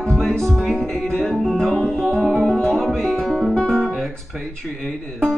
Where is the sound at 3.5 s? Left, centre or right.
Centre.